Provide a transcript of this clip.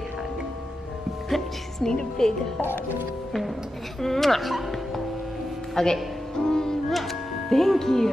Hug. I just need a big hug. Okay. Thank you.